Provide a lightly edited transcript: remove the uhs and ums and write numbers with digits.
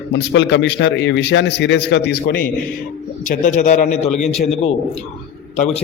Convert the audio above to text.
Municipal commissioner ఈ విషయాన్ని సీరియస్గా తీసుకొని చెత్త చెదారాన్ని తొలగించేందుకు తగు.